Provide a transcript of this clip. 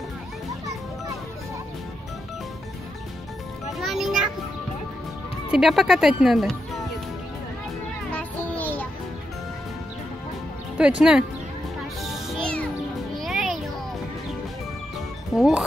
Тебя покатать надо. Точно? Ух.